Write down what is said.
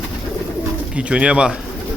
Kiciu nie ma.